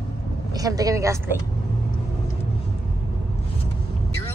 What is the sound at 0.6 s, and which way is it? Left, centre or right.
Speech, centre.